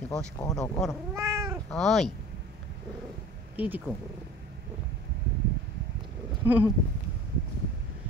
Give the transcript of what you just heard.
ゴシコロコロ。はい。キイチ君。